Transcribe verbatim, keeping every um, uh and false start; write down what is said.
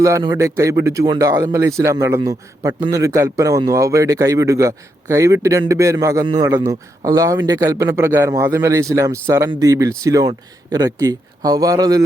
അൻഹയുടെ കൈ പിടിച്ചുകൊണ്ട് ആദം അലൈഹി ഇസ്ലാം നടന്നു. പെട്ടെന്നൊരു കൽപ്പന വന്നു, ഹവ്വയുടെ കൈവിടുക. കൈവിട്ട് രണ്ടുപേരും അകന്നു നടന്നു. അള്ളാഹുവിന്റെ കൽപ്പന പ്രകാരം ആദം അലൈഹി ഇസ്ലാം സറൻ ദ്വീപിൽ സിലോൺ ഇറക്കി. ഹവ്വാ.